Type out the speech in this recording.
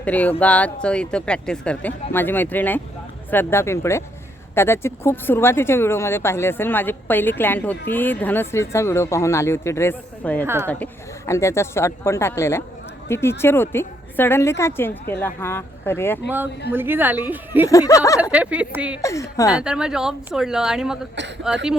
तर योगाचं इथं प्रॅक्टिस करते. माझी मैत्रीण आहे श्रद्धा पिंपळे. कदाचित खूप सुरुवातीच्या व्हिडिओमध्ये पाहिले असेल. माझी पहिली क्लायंट होती, धनश्रीचा व्हिडिओ पाहून आली होती ड्रेस याच्यासाठी आणि त्याचा शॉर्ट पण टाकलेला आहे. ती टीचर होती. सडनली का चेंज केला हा करिअर? मग मुलगी झाली, तिच्यामध्ये बिझी. नंतर मग जॉब सोडलं आणि मग ती.